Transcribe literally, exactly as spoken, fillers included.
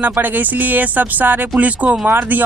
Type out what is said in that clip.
पड़ेगा, इसलिए ये सब सारे पुलिस को मार दिया।